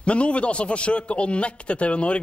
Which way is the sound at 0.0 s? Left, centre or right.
Left.